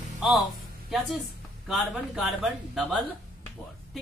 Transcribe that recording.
Of क्या चीज, carbon carbon double bond. ठीक।